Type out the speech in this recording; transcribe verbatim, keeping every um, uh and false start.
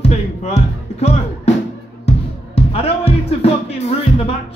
Thing, right? The chorus. I don't want you to fucking ruin the back.